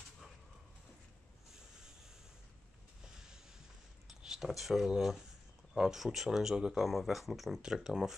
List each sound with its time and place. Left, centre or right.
4.1 s speech: centre
7.6 s speech: centre